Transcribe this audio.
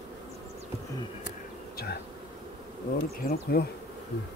자, 이렇게 해놓고요.